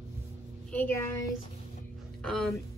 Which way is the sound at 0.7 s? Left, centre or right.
Centre.